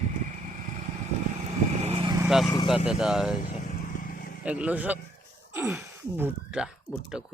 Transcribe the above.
ভুট্টা শুকাতে দেওয়া হয়েছে। এগুলো সব ভুট্টা, ভুট্টা।